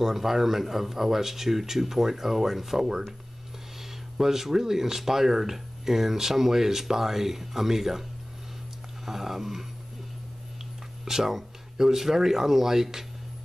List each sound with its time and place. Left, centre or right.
0.0 s speech: centre
4.2 s speech: centre
9.0 s speech: centre
11.1 s speech: centre